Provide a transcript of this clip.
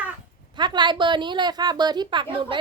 ทักไลน์เบอร์นี้เลยค่ะ เบอร์ที่ปักหมุดไว้